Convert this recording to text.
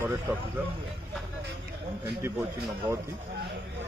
Forest officer, anti poaching, Amravati.